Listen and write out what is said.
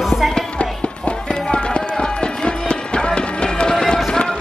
Second place. 得点は78.92、第2位に躍り出ました。